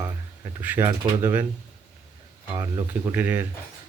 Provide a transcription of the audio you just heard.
একটু শেয়ার করে দেবেন। আর লক্ষ্মী কুটিরের।